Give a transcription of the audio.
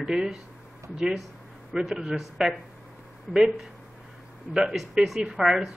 Voltages with respect with the specified.